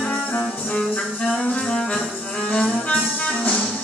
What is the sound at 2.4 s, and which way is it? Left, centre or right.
Music, left.